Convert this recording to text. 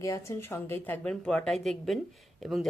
আছেন সঙ্গেই থাকবেন, পুরোটাই দেখবেন এবং।